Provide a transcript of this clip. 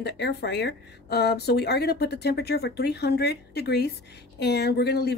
The air fryer. So we are going to put the temperature for 300 degrees, and we're going to leave